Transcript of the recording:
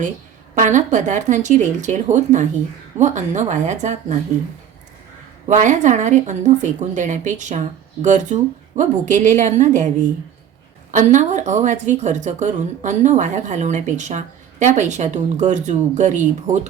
पानात पदार्थांची रेलचेल होत नाही व अन्न वाया जात नाही. वाया जाणारे अन्न फेकून देण्यापेक्षा गरजू व भुकेलेल्यांना द्यावे. अन्नावर अवाजवी खर्च करून अन्न वाया घालवण्यापेक्षा त्या पैशातून गरजू, गरीब, होत.